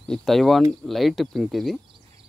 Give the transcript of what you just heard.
ఈ Taiwan light pink ఇది.